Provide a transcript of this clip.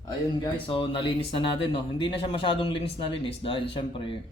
Ayun guys, so nalinis na natin, no. Hindi na siya masyadong linis na linis dahil syempre